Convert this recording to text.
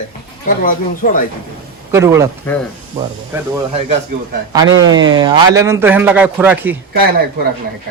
कडवळात नेऊन सोडायची ते. कडवळात. हं. बरं बरं. कडवळ हाय, घास गवत हाय. आणि आल्यानंतर ह्यांना काय खुराकी? काय नाही, खुराक नाही काय.